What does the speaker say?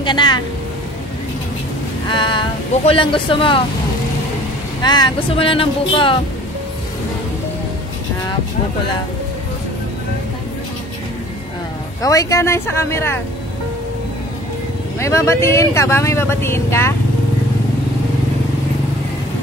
Ka na. Ah, buko lang gusto mo. Ah, gusto mo lang ng buko. Ah, buko lang. Oh, kaway ka na sa camera. May babatiin ka ba? May babatiin ka?